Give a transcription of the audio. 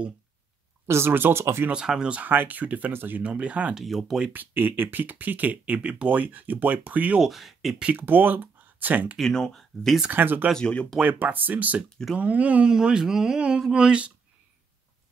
This is a result of you not having those high Q defenders that you normally had. Your boy a pick Pique, your boy Puyol, a pick ball tank. You know, these kinds of guys. Your boy Bart Simpson. You don't.